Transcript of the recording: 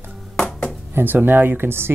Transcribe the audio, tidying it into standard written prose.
And so now you can see